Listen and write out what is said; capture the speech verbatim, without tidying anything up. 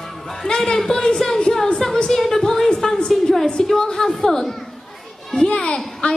Now then, boys and girls, that was the end of Holly's Fancy Dress. Did you all have fun? Yeah, I.